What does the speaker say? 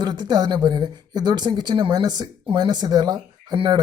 ಇರ್ತೈತಿ, ಅದನ್ನೇ ಬರೀರಿ. ಈ ದೊಡ್ಡ ಸಂಖ್ಯೆ ಚಿಹ್ನೆ ಮೈನಸ್ ಮೈನಸ್ ಇದೆ ಅಲ್ಲ, 12.